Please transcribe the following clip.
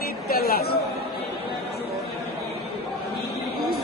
Itsellä.